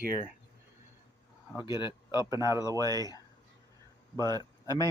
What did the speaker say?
Here, I'll get it up and out of the way, but I may